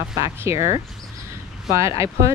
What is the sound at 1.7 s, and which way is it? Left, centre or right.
Speech, right.